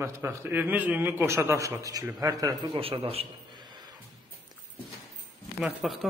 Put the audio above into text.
Mətbəxdir. Evimiz ümumi qoşa daşla tikilib. Hər tərəfi qoşa daşdır. Mətbəxdən.